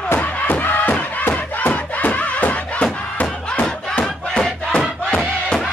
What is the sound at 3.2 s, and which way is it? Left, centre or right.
Battle cry, left.